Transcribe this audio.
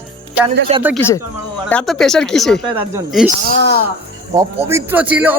কেন যাস? এত কিসে, এত প্রেশার কিসে? তার জন্য। ইস, অপবিত্র ছিল।